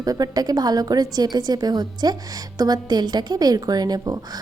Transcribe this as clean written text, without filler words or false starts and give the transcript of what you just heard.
পেপারটাকে ভালো করে চেপে চেপে হচ্ছে তোমার তেলটাকে বের করে নেব।